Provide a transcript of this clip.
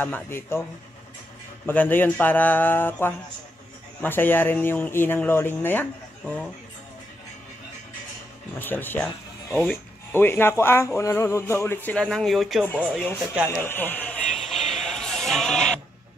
Tama dito. Maganda yun para kwa, masaya rin yung inang loling na yan. Oh. Masyal siya. Uwi na ako ah. O nanonood na ulit sila ng YouTube o yung sa channel ko.